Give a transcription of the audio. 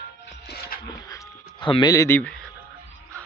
હા, મેલી દી.